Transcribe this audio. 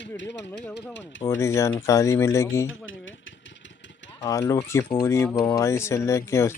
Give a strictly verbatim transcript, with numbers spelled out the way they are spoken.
पूरी जानकारी मिलेगी। आलू की पूरी बुआई से लेके।